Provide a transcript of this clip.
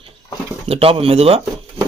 இந்த டாப்பை மெதுவாக.